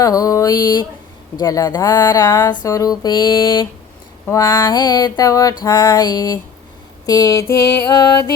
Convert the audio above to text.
होई. जलधारा स्वरूपे वाहे तव ठाई. तेथे.